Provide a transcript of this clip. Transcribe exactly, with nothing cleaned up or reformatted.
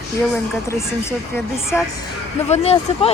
Ялинка три тисячі сімсот п'ятдесят. Ну, вони осипають.